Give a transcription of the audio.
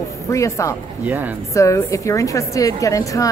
Free us up. Yeah. So if you're interested, get in touch.